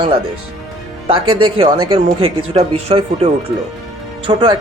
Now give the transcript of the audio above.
বাংলাদেশ। তাকে দেখে অনেকের মুখে কিছুটা বিস্ময় ফুটে উঠল। ছোট।